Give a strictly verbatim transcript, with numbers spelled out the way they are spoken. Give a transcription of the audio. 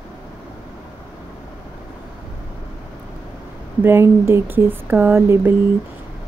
Brand देखिए, इसका label.